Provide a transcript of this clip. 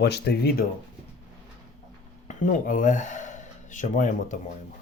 Бачите відео. Ну, але що маємо, то маємо.